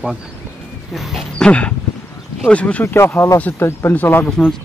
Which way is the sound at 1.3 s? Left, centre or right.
Centre.